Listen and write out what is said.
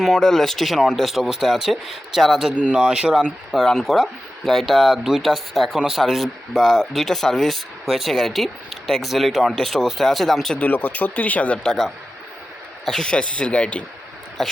Model, registration on test অবস্থায় আছে, 4900 run করা গাড়িটা। দুইটা এখনও সার্ভিস বা দুইটা সার্ভিস হয়েছে গাড়িটি। Tax valid, on test অবস্থায় আছে। দাম হচ্ছে 2,36,000 টাকা, 160 সিসির গাড়িটি।